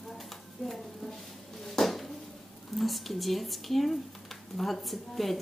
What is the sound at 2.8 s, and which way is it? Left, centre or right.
Speech, centre.